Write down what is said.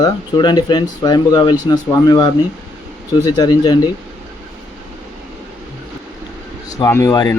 చూడండి ఫ్రెండ్స్, స్వయంభుగా వెలిసిన స్వామివారిని చూసి తరించండి. స్వామివారి.